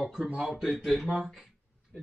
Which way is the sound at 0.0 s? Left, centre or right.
Centre.